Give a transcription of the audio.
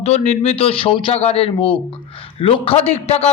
নির্মিত শৌচাগারের মুখ। লক্ষাধিক টাকা।